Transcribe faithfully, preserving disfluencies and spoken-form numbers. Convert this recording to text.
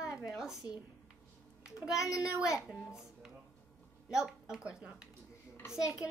Alright, let's see. I got any new weapons? Nope, of course not. Second.